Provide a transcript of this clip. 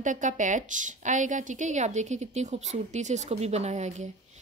तक का पैच आएगा, ठीक है। ये आप देखें कितनी खूबसूरती से इसको भी बनाया गया है।